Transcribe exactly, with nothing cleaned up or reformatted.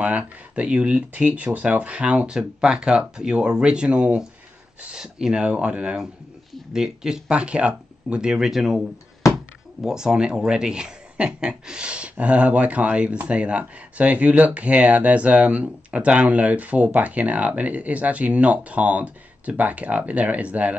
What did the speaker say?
That you teach yourself how to back up your original, you know, I don't know, the, just back it up with the original what's on it already. uh, why can't I even say that? So if you look here, there's um, a download for backing it up, and it, it's actually not hard to back it up. There it is there.